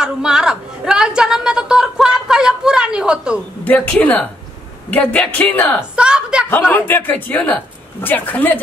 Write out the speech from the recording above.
मारब रे जन्म में तो तोर ख्वाब कहियो पूरा नहीं होतो। देखी ना गे, देखी ना, सब देखबै। हमहूँ देखै छियौ ना जखने।